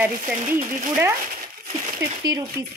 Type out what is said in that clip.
శారీస్ అండి. ఇవి కూడా 650 రూపీస్.